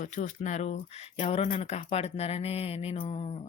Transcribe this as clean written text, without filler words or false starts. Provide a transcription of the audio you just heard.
చూస్తున్నారు, ఎవరో నన్ను కాపాడుతున్నారని నేను.